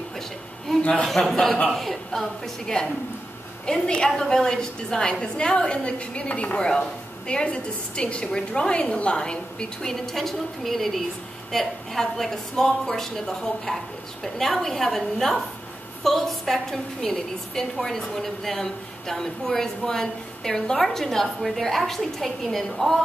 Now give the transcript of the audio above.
Push it. So, push again. In the EcoVillage design, because now in the community world, there's a distinction. We're drawing the line between intentional communities that have like a small portion of the whole package. But now we have enough full spectrum communities. Findhorn is one of them, Damanhur is one. They're large enough where they're actually taking in all